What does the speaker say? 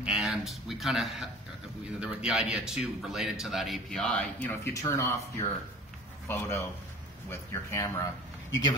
And we kind of, the idea too related to that API, you know, if you turn off your photo with your camera, you give